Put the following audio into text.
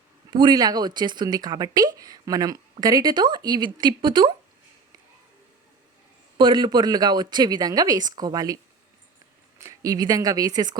పూరిలాగా వచ్చేస్తుంది. కాబట్టి మనం గరిటెతో ఇవి తిప్పుతూ పొరలు పొరలుగా వచ్చే విధంగా వేసుకోవాలి. ఈ విధంగా వేసేసుకొని.